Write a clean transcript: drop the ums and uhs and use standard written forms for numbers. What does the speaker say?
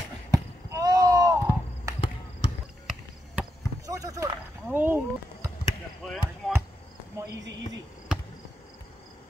Oh! Short, short, short. Oh! Yeah, play it. Come on. Come on, easy, easy.